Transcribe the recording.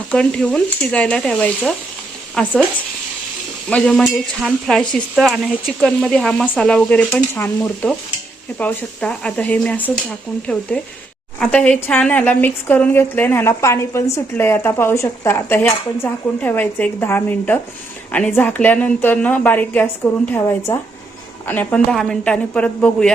झाकण ठेवून शिजायला ठेवायचं असंच, म्हणजे मग हे छान फ्राय शिजतं आणि हे चिकनमध्ये हा मसाला वगैरे पण छान मुरतो. हे पाहू शकता. आता हे मी असंच झाकून ठेवते. आता हे छान ह्याला मिक्स करून घेतलंय आणि ह्याला पाणी पण सुटलंय, आता पाहू शकता. आता हे आपण झाकून ठेवायचं एक 10 मिनटं आणि झाकल्यानंतर न बारीक गॅस करून ठेवायचा आणि आपण 10 मिनिटांनी परत बघूया.